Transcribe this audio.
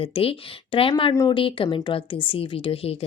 Try ಮಾಡಿ ನೋಡಿ, comment ಒಳಗೆ ತಿಳಿಸಿ ವಿಡಿಯೋ ಹೇಗೆ.